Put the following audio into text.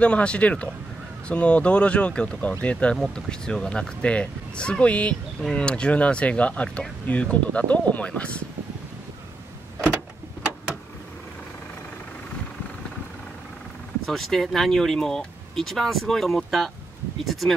でも走れると。その道路状況とかをデータで持っておく必要がなくて、すごい、柔軟性があるということだと思います。そして何よりも一番すごいと思った5つ目。